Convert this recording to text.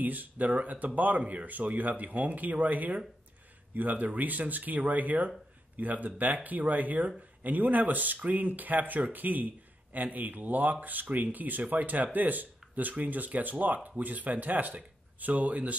That are at the bottom here. So you have the home key right here, you have the recents key right here, you have the back key right here, and you want to have a screen capture key and a lock screen key. So if I tap this, the screen just gets locked, which is fantastic. So in the